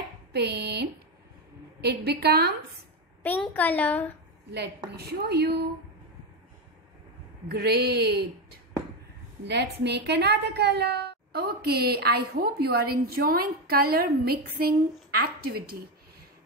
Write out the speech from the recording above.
Paint, it becomes pink color. Let me show you. Great. Let's make another color. Okay, I hope you are enjoying color mixing activity.